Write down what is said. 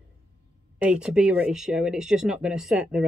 A to B ratio, and it's just not going to set the